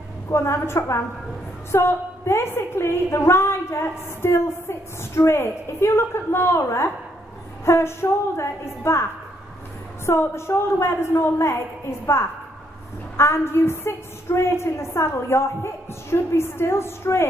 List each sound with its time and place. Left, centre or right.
0.3 s a woman's voice: left
10.0 s a woman's voice: left